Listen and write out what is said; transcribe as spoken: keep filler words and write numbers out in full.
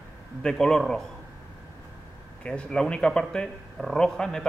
de color rojo, que es la única parte roja, netamente.